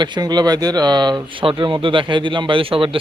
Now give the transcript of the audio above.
কালেকশনগুলো ভাইদের শর্টের মধ্যে দেখাই দিলাম। ভাইদের সবার।